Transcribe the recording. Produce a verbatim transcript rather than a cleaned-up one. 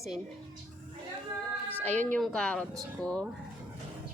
So, ayun yung carrots ko.